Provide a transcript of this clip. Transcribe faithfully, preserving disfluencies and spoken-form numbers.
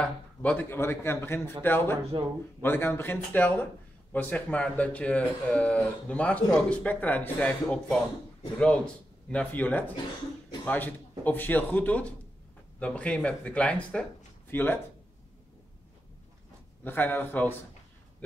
Wat ik, wat ik aan het begin vertelde, Maar zo. Wat ik aan het begin vertelde, was zeg maar dat je uh, normaal gesproken spectra die schrijf je op van rood naar violet. Maar als je het officieel goed doet, dan begin je met de kleinste, violet. Dan ga je naar de grootste.